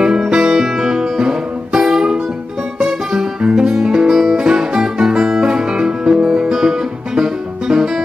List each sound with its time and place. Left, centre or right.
0.3 s music: centre